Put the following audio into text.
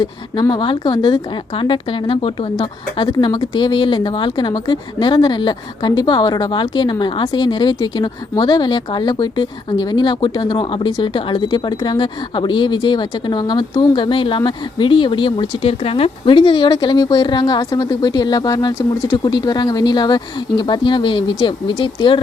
நம்ம வாழ்க்கை வந்தது கான்ட்ராக்ட் கல்யாணம் தான் போட்டு வந்தோம், அதுக்கு நமக்கு தேவையே இல்லை. இந்த வாழ்க்கை நமக்கு நிரந்தரம் இல்லை. கண்டிப்பாக அவரோட வாழ்க்கையை நம்ம ஆசையை நிறைவேற்றி வைக்கணும். முத வேலையாக காலைல போயிட்டு அங்கே வெண்ணிலா கூட்டி வந்துடும் அப்படின்னு சொல்லிட்டு அழுதுகிட்டே படுக்கிறாங்க. அப்படியே விஜய் வச்சக்கண்ணு வாங்காமல் தூங்கமே இல்லாமல் விடிய விடிய முழிச்சிட்டே இருக்கிறாங்க. விடிஞ்சதையோட கிளம்பி போயிடுறாங்க. ஆசிரமத்துக்கு போயிட்டு எல்லா ஃபார்மாலிட்டிஸும் முடிச்சுட்டு கூட்டிகிட்டு வராங்க வெண்ணிலாவை. இங்கே பார்த்தீங்கன்னா விஜய் தேடுற.